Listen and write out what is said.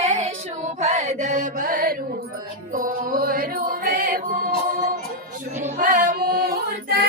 ಶುಭದ ಬರುವ ಕೋರುವೆವು. ಶುಭ ಮುಹೂರ್ತ.